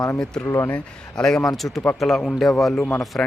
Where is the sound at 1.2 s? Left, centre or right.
Centre.